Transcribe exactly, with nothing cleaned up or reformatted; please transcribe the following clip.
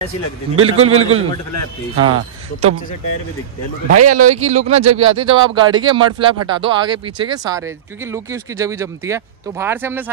ऐसी लगती थी। बिल्कुल बिल्कुल। मड फ्लैप थी। हाँ, तो, तो पीछे से टायर भी दिखते हैं। भाई एलोय की लुक ना जब आती है जब आप गाड़ी के मड फ्लैप हटा दो आगे पीछे के सारे, क्योंकि लुक ही उसकी जब ही जमती है। तो बाहर से हमने।